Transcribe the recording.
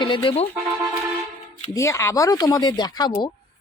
ফেলে দেব, দিয়ে আবারও তোমাদের দেখাবো।